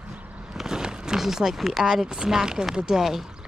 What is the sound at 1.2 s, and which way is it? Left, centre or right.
Speech, centre.